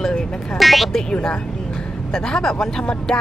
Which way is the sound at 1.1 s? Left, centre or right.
Left.